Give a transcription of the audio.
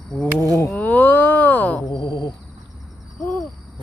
오. 오. 오.